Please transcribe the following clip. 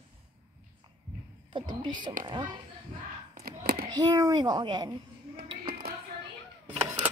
Put the bee somewhere else. Here we go again.